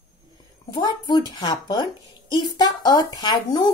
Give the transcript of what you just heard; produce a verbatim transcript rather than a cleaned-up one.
What would happen if the earth had no